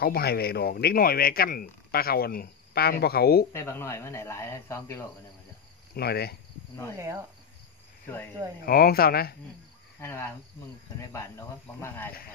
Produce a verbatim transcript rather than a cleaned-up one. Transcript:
เขาบ่ให้แหวกดอกเด็กน้อยแหวกกันปลาเขาอั่นปลามันบ่เขา ไปบางหน่อยมันไหนหลายสองกิโลกันเลยมันจะ หน่อยเด้ หน่อย นี่แล้ว ช่วย ช่วย อ๋อของเศร้านะ อืมนั่นว่ามึงคนในบ้านเราก็บ่มาง่ายหรอก